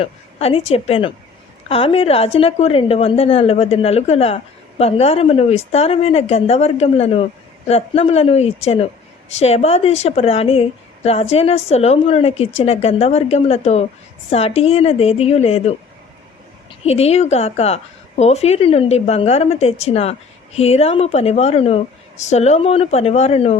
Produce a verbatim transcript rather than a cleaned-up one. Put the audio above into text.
అని చెప్పెను. ఆమె రాజునకు రెండు వందల నలభై నలుగుల బంగారమును, విస్తారమైన గంధవర్గములను, రత్నములను ఇచ్చెను. షేబాదేశపు రాణి రాజైన సొలొమోనునకిచ్చిన గంధవర్గములతో సాటియైనదేదియు లేదు. ఇదియుగాక ఓఫీరు నుండి బంగారము తెచ్చిన హీరాము పనివారును సొలొమోను పనివారును.